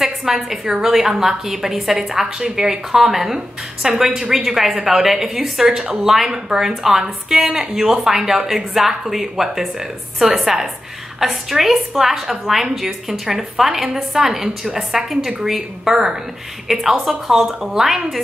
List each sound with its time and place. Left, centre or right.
0.0 s a woman's voice: centre
0.7 s a woman's voice: centre
5.9 s a woman's voice: centre